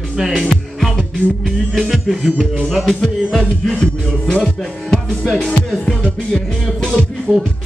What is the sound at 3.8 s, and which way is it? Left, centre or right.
Music, centre.